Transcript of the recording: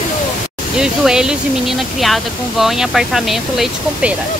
E os joelhos de menina criada com vó em apartamento leite com pera.